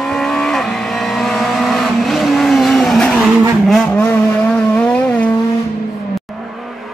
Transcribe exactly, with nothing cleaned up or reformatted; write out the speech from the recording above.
(no speech)